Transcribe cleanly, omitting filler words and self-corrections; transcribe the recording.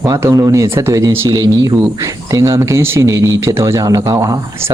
ဝသုံးလုံးနှင့်ဆက်သွယ်ခြင်းရှိလိမ့်မည်ဟုသင်္ကာမကင်းရှိနေသည်ဖြစ်သောကြောင့်၎င်းအား